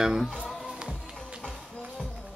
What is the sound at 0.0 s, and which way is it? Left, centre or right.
Speech, centre.